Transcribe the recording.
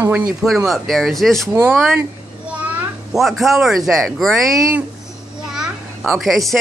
When you put them up there, is this one? Yeah. What color is that? Green? Yeah. Okay,